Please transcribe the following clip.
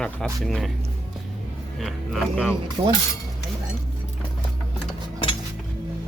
ครับเป็นไง เนี่ยน้ำเก้า ชวน